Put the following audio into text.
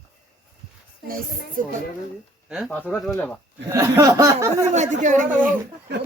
Nice, super. Password. മാറ്റിക്കോ.